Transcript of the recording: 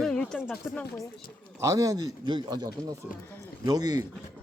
오늘 일정 다 끝난 거예요? 아니, 여기 아직 안 끝났어요. 여기.